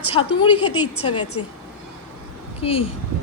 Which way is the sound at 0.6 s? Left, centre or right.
Left.